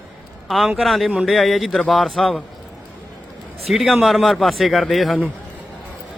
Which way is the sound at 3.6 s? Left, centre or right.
Centre.